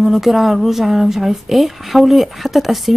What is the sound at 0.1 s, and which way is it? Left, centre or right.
A woman's voice, centre.